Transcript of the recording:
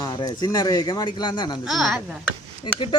சின்ன ரேகம் அடிக்கலாம் தான் அந்த சின்ன கிட்ட.